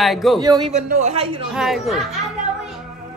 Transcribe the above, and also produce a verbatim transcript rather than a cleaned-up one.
I go. You don't even know it. How you don't know it? How I go? I, I know it.